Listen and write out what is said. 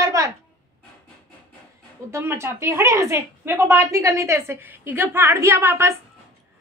बार बार उद्यम मचाती है, हट यहाँ से, मेरे को बात नहीं करनी तेरे से। ये फाड़ दिया वापस।